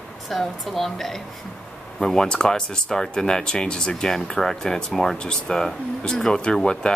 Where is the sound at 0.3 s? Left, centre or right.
Centre.